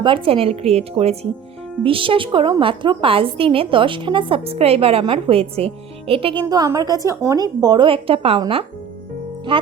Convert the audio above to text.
আবার channel create করেছি। বিশ্বাস করো, মাত্র 5 দিনে 10খানা সাবস্ক্রাইবার আমার হয়েছে। এটা কিন্তু আমার কাছে অনেক বড় একটা পাওনা।